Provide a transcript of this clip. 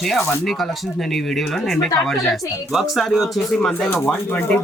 అవన్నీ కలెక్షన్స్ నేను ఈ వీడియోలో నేను మీకు కవర్ చేస్తాను. వర్క్ సారీ వచ్చేసి మన దగ్గర 120.